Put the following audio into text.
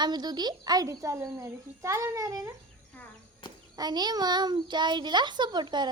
आम्ही दोघी आयडी चालवणार आहे, चालवणार आहे ना? आणि मग आमच्या आयडीला सपोर्ट करा.